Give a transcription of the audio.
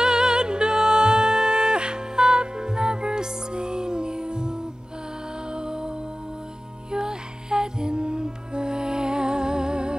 And I have never seen you bow your head in prayer.